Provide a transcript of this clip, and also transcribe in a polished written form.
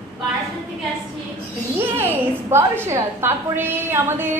বারাসাত থেকে আসছি। ইয়েস, বারাসাত। তারপরে আমাদের